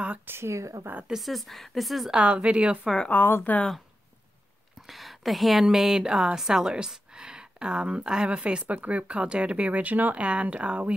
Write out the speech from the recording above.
Talk to you about this is a video for all the handmade sellers. I have a Facebook group called Dare to Be Original, and we